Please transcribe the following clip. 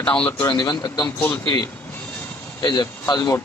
Download করে নেবেন, একদম ফুল ফ্রি। এই যে ফাস্টবোর্ড।